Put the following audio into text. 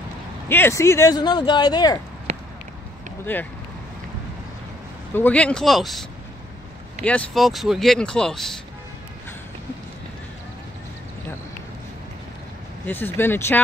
Yeah, see, there's another guy there. Over there. But we're getting close. Yes, folks, we're getting close. Yep. This has been a challenge.